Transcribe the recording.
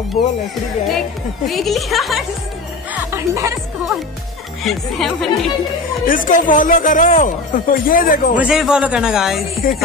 बोल ऐसी क्या है? _78। इसको फॉलो करो, ये देखो। मुझे भी फॉलो करना गाइस।